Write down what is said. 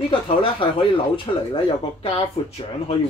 呢個頭咧係可以扭出嚟咧，有個加闊槳可以。